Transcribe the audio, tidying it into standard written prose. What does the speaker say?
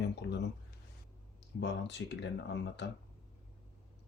Kullanım bağlantı şekillerini anlatan.